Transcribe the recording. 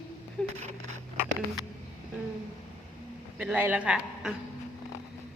เป็นไรล่ะคะอ่ะ